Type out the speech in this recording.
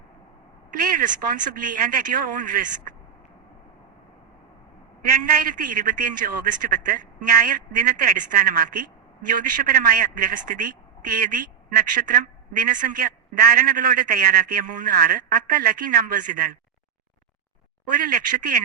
Play responsibly and at your own risk. 2025 August 10 ഞായർ ദിനത്തെ അടിസ്ഥാനമാക്കി ജ്യോതിഷപരമായ ഗ്രഹസ്ഥിതി, തീയതി, നക്ഷത്രം, ദിനസംഖ്യ ധാരണകളോടെ തയ്യാറാക്കിയ മൂന്ന് 6 അക്ക ലക്കി നമ്പേഴ്സ് ഇതാണ്. 1 ലക്ഷത്തി.